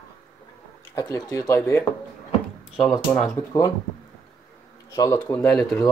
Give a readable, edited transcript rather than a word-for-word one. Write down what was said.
أكلة كتير طيبة، إن شاء الله تكون عجبتكم، إن شاء الله تكون نالت رضا.